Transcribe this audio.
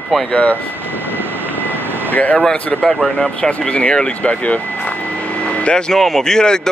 Point, guys. I got air running to the back right now. I'm trying to see if there's any air leaks back here. That's normal. If you hit the